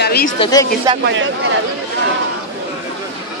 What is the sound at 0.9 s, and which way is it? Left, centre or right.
Speech, centre.